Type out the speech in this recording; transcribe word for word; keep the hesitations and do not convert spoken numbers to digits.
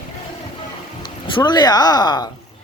சுடலையா?